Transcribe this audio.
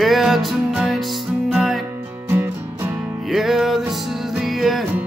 Yeah, tonight's the night. Yeah, this is the end.